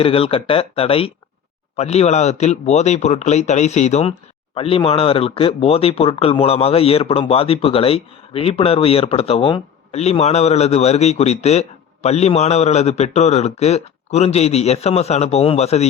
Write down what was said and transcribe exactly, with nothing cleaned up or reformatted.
கட்ட தடை. பள்ளி வளாகத்தில் போதைப் பொருட்களை தடை செய்தும், பள்ளி மாணவர்களுக்கு போதைப் பொருட்கள் மூலமாக ஏற்படும் பாதிப்புகளை விழிப்புணர்வு ஏற்படுத்தவும், பள்ளி மாணவர்களது வருகை குறித்து பள்ளி மாணவர்களது பெற்றோர்களுக்கு குறுஞ்செய்தி S M S அனுப்பவும் வசதி.